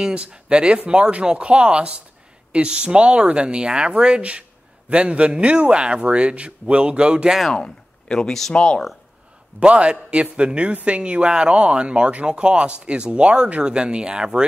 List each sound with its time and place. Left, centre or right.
0.0 s speech: right
7.4 s speech: centre
8.5 s speech: centre
9.6 s speech: right